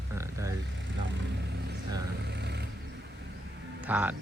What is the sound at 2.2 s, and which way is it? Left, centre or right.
Vehicle, right.